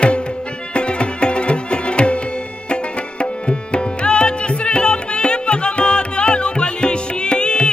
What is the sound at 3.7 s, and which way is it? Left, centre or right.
Music, left.